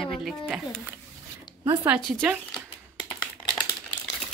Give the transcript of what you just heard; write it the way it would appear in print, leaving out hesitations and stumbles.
Birlikte. Nasıl açacağım?